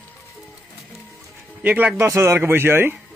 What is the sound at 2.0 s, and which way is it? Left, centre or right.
Speech, right.